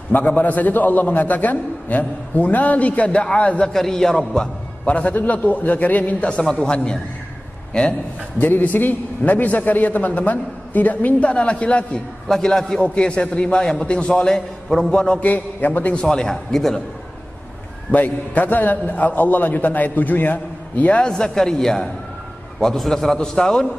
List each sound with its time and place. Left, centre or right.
0.1 s a man's voice: left
3.7 s a man's voice: centre
8.4 s a man's voice: left
12.3 s a man's voice: centre; by 16.0 s left
16.0 s a man's voice: centre
17.9 s a man's voice: left
21.0 s a man's voice: centre